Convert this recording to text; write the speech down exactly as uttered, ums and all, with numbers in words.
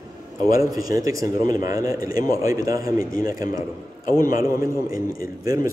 اولا في ال genetic syndrome اللي معانا ال MRI بتاعها مدينا كام معلومة. أول معلومة منهم ان ال vermis.